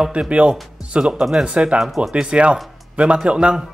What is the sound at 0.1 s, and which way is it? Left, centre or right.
Speech, right.